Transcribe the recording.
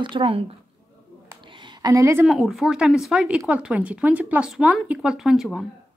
Wrong. أنا لازم أقول 4 times 5 equal 20، 20 plus 1 equal 21.